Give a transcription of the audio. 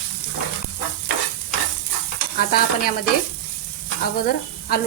आता आपण यामध्ये अगोदर आलू.